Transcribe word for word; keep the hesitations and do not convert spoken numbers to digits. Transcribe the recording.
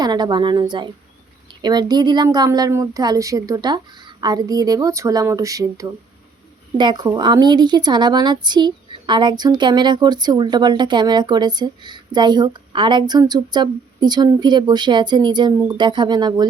চানাটা বানানো যায়। এবার দিয়ে দিলাম গামলার মধ্যে আলু সেদ্ধটা, আর দিয়ে দেবো ছোলা মটর সেদ্ধ। দেখো আমি এদিকে চানা বানাচ্ছি, আর একজন ক্যামেরা করছে, উল্টোপাল্টা ক্যামেরা করেছে। যাই হোক, আর একজন চুপচাপ পিছন ফিরে বসে আছে, নিজের মুখ দেখাবে না বলে।